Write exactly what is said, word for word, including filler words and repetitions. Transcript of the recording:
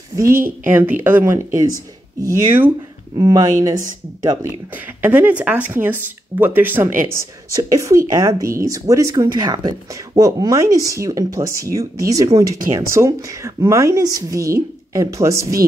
V, and the other one is U minus W. And then it's asking us what their sum is. So if we add these, what is going to happen? Well, minus U and plus U, these are going to cancel. Minus V and plus V.